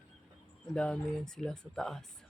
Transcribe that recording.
Madami yan sila sa taas.